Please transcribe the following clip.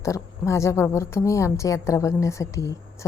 तर माझ्याबरोबर तुम्ही आमची यात्रा बघण्यासाठी.